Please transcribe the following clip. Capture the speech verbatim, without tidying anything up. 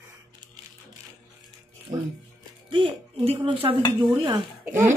Mm. Di, hindi ko nagsabi kay Jury ah. Ikaw.